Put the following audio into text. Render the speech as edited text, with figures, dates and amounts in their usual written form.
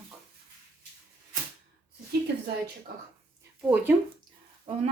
Це тільки в зайчиках. Потім у